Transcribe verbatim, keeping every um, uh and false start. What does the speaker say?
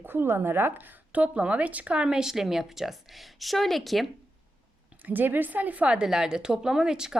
Kullanarak toplama ve çıkarma işlemi yapacağız. Şöyle ki cebirsel ifadelerde toplama ve çıkarma